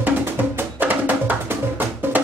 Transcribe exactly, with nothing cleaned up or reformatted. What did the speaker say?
(no speech)